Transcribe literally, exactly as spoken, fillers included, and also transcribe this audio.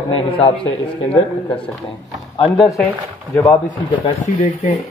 अपने हिसाब से इसके अंदर कर सकते हैं। अंदर से जब आप इसकी कैपेसिटी देखते हैं।